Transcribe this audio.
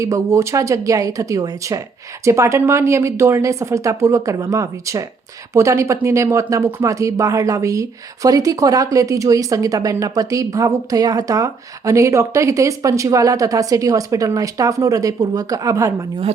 બહુ ઓછા જગ્યાએ થતી હોય છે, જે પાટણમાં નિયમિત ધોરણે સફળતાપૂર્વક કરવામાં આવી છે. પોતાની પત્નીને મોતના મુખમાંથી બહાર લાવી ફરીથી ખોરાક લેતી જોઈ સંગીતાબેનના પતિ ભાવુક થયા હતા અને ડોક્ટર હિતેશ પંચીવાલા તથા સિટી હોસ્પિટલના સ્ટાફનો હૃદયપૂર્વક આભાર માન્યો હતો.